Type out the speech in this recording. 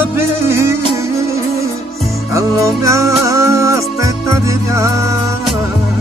În lumea asta e tare rea.